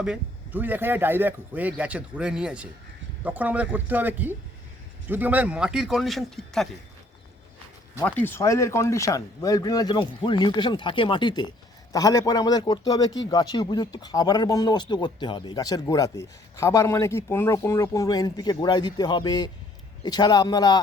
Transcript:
যদি দেখা যায় ডাইব্যাক হয়ে গেছে ধরে নিয়েছে, তখন আমাদের করতে হবে কি, যদি আমাদের মাটির কন্ডিশন ঠিক থাকে, মাটির সয়েলের condition well drainage এবং ফুল নিউট্রিশন থাকে মাটিতে, তাহলে পরে আমাদের করতে হবে কি, গাছে উপযুক্ত খাবারের বন্দোবস্ত করতে হবে। গাছের গোড়াতে খাবার মানে কি 15 15 15 NPK গোড়ায় দিতে হবে। এছাড়া আপনারা